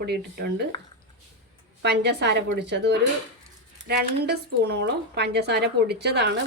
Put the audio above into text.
പൊടി ഇട്ടിട്ടുണ്ട്. പഞ്ചസാര പൊടിച്ചത് ഒരു 2 സ്പൂണോളം പഞ്ചസാര പൊടിച്ചതാണ്.